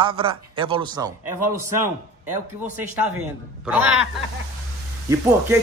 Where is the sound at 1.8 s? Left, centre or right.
Right.